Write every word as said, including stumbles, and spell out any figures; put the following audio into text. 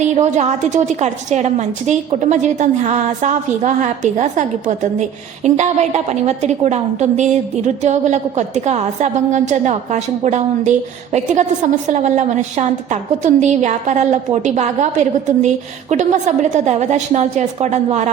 ఈ రోజు ఆచితూచి ఖర్చు చేయడం మంచిది. కుటుంబ జీవితం సాఫీగా హ్యాపీగా సాగిపోతుంది. ఇంటా బయట పని ఒత్తిడి కూడా ఉంటుంది. నిరుద్యోగులకు కొద్దిగా ఆశాభంగం చెందే అవకాశం కూడా ఉంది. వ్యక్తిగత సమస్యల వల్ల మనశ్శాంతి తగ్గుతుంది. వ్యాపారాల్లో పోటీ బాగా పెరుగుతుంది. కుటుంబ సభ్యులతో దైవదర్శనాలు చేసుకోవడం ద్వారా.